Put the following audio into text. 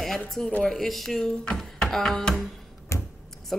Attitude or issue.